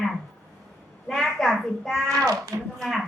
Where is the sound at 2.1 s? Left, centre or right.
Right.